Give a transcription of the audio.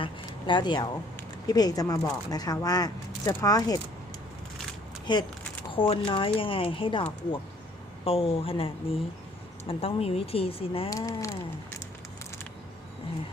แล้วเดี๋ยวพี่เพลงจะมาบอกนะคะว่าจะเพาะเห็ดโคนน้อยยังไงให้ดอกอวบ โตขนาดนี้ มันต้องมีวิธีสินะ